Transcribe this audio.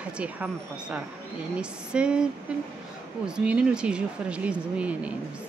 تيحمقوا صراحة، يعني simple وزوينين وتيجيو في رجلين زوينين.